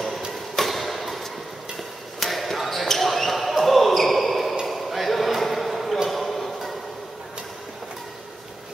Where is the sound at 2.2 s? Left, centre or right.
Centre.